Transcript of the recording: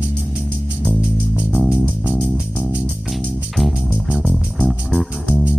(no speech)